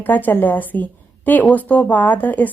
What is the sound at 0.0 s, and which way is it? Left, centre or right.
A woman's voice, left.